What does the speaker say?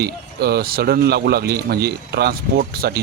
Sudden लागू लागली, म्हणजे ट्रान्सपोर्टसाठी.